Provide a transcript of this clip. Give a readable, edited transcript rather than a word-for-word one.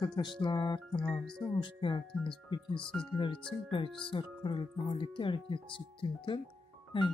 Arkadaşlar, kanalımıza hoş geldiniz. Bugün sizler için Bergüzar Korel ve Halit Ergenç çiftinden en